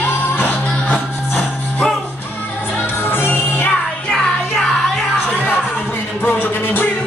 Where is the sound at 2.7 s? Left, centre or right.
Left.